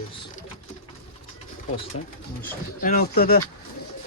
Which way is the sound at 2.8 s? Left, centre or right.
Left.